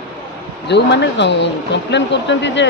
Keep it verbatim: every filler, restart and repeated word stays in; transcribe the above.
ଯେଉଁମାନେ କମ୍ପ୍ଲେନ୍ କରୁଛନ୍ତି ଯେ।